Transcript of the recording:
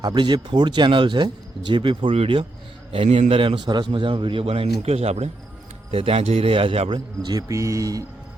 આપણી જે food channel છે, JP food video, એની અંદર એનો સરસ મજાનો વિડીયો બનાવીને મૂક્યો છે આપણે. તે ત્યાં જઈ રહ્યા છે આપણે જેપી.